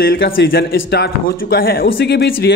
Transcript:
Cell का season start हो चुका है। उसी के बीच।